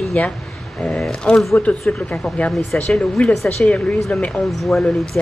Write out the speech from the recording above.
Brillant. On le voit tout de suite là, quand on regarde les sachets. Là, oui, le sachet est reluise, là, mais on le voit, là, les